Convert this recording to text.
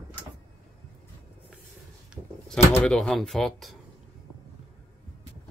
Sen har vi då handfat.